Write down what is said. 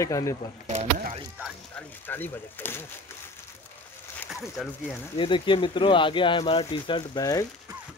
कहने पर। ताली ताली ताली ताली बजते हैं। चालू किया है ना। ये देखिए मित्रों, आ गया है हमारा T shirt bag.